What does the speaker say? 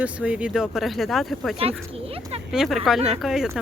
Свої відео переглядати потім. Мені прикольно, яка я там.